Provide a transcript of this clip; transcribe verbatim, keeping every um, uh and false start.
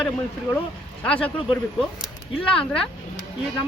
ಮಂತ್ರಿಗಳು, ಶಾಸಕರು ಬರಬೇಕು. ಇಲ್ಲ ಅಂದರೆ ಈ ನಮ್ಮ.